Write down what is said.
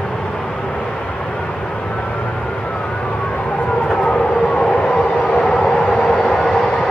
(no speech)